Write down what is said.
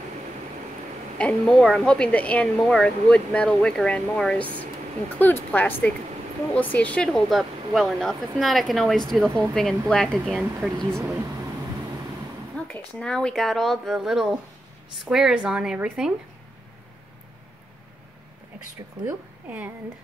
And more. I'm hoping the and more, wood, metal, wicker, and more includes plastic. But we'll see. It should hold up well enough. If not, I can always do the whole thing in black again pretty easily. Okay, so now we got all the little squares on everything. Extra glue, and